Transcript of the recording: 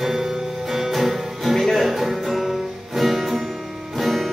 E minor.